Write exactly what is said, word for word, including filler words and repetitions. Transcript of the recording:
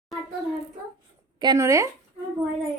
ধরতো ধরতো। কেন রে? আমার ভয় লাগে।